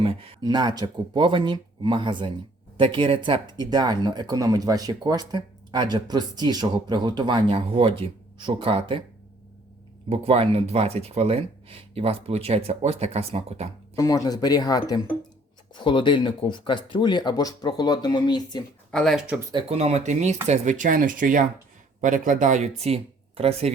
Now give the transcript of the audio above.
Наче куповані в магазині. Такий рецепт ідеально економить ваші кошти, адже простішого приготування годі шукати. Буквально 20 хвилин, і у вас виходить ось така смакота. Можна зберігати в холодильнику в кастрюлі або ж в прохолодному місці. Але щоб зекономити місце, звичайно, що я перекладаю ці красиві.